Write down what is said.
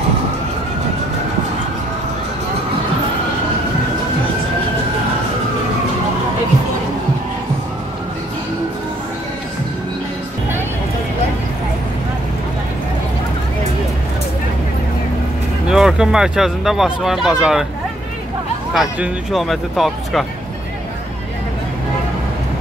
New York'un mərkəzində Basmayın bazarı. 8-ci kilometr Talkuçka.